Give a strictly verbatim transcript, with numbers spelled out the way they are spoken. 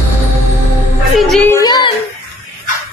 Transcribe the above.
Si Gian!